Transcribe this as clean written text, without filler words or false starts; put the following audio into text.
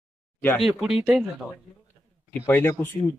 जे आहे पुढे इथे ना. की पहिल्यापासून.